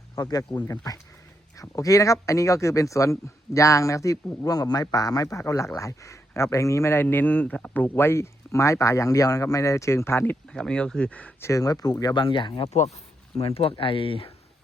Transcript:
ก็เกื้อกูลกันไป ครับโอเคนะครับ อันนี้ก็คือเป็นสวนยางนะครับที่ปลูกร่วมกับไม้ป่าไม้ป่าก็หลากหลายนะครับแปลงนี้ไม่ได้เน้นปลูกไว้ไม้ป่าอย่างเดียวนะครับ ไม่ได้เชิงพาณิชย์นะครับอันนี้ก็คือเชิงไว้ปลูกเดี๋ยวบางอย่างครับพวกเหมือนพวกไอ